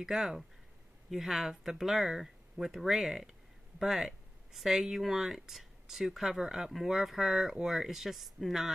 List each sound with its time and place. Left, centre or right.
0.0 s speech: centre